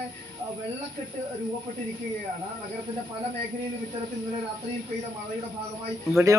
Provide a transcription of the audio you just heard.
വെള്ളക്കെട്ട് രൂപപ്പെട്ടിരിക്കുകയാണ്. നഗരത്തിന്റെ പല മേഖലയിലും ഇത്തരത്തിൽ ഇന്നലെ രാത്രിയിൽ പെയ്ത മഴയുടെ ഭാഗമായി. ഇവിടെ.